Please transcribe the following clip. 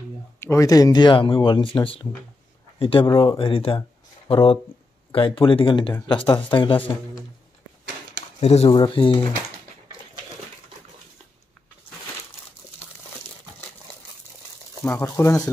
ও, এটা ইন্ডিয়া, মই ওয়ার্ল্ড নিচিনা পাইছিলো। এতিয়া বাৰু হেৰিটা road guide, political leader, ৰাস্তা চাস্তাগিলা আছে। এইটো জিঅ'গ্ৰাফি। মাকত খোলা নাছিল।